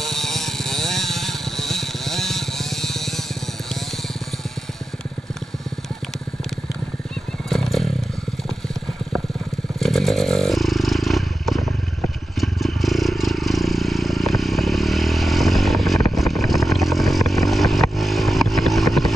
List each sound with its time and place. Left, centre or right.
0.0 s vehicle: centre
7.4 s motorcycle: centre
9.8 s motorcycle: centre
16.2 s vehicle: centre